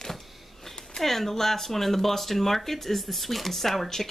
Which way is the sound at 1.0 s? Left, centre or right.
Centre.